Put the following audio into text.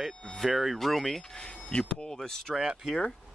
Very roomy. You pull this strap here.